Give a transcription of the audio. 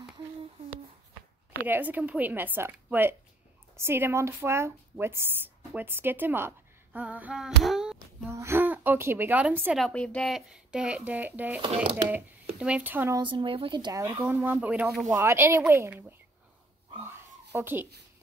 Okay, that was a complete mess up, but see them on the floor? Let's get them up. Okay, we got them set up. We have that, that, that, that, that, that. Then we have tunnels, and we have like a dial to go in one, but we don't have a wad. Anyway. Okay.